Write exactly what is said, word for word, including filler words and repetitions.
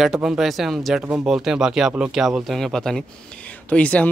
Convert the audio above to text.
Jet pump ऐसे हम jet pump बोलते हैं, बाकी आप लोग क्या बोलते होंगे पता नहीं। तो इसे हम।